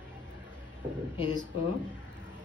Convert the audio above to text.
फिर इसको।